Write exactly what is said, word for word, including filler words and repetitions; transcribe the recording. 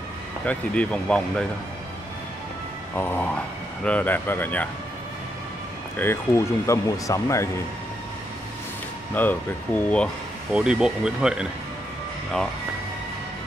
Chắc chỉ đi vòng vòng đây thôi. Ồ, rất là đẹp cả nhà. Cái khu trung tâm mua sắm này thì nó ở cái khu phố đi bộ Nguyễn Huệ này. Đó.